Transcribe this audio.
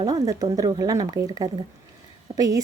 அந்த தொந்தரவுகள்லாம் நமக்கு இருக்காதுங்க. அப்போ.